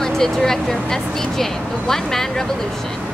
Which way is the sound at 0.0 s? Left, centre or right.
Centre.